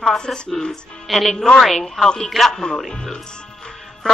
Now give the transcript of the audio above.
Processed foods and ignoring healthy gut-promoting foods.